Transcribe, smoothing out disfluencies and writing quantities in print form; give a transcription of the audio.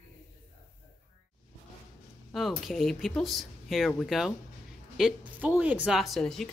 Okay, peoples, here we go. It fully exhausted, as you can.